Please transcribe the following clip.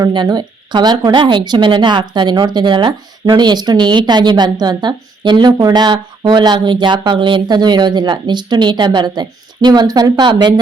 ನಾನು ಕವರ್ ಕೂಡ ಹೆಂಚು ಮೇಲೆನೆ ಹಾಕ್ತಾ ಇದ್ದೀನಿ. ನೋಡ್ತಿದ್ದೀರಲ್ಲ ನೋಡಿ, ಎಷ್ಟು ನೀಟಾಗಿ ಬಂತು ಅಂತ. ಎಲ್ಲೂ ಕೂಡ ಹೋಲಾಗ್ಲಿ ಗ್ಯಾಪ್ ಆಗಲಿ ಎಂಥದ್ದು ಇರೋದಿಲ್ಲ, ಎಷ್ಟು ನೀಟಾಗಿ ಬರುತ್ತೆ. ನೀವು ಒಂದು ಸ್ವಲ್ಪ ಬೆಂದ.